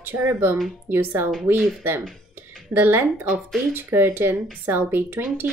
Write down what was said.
Cherubim you shall weave them. The length of each curtain shall be 20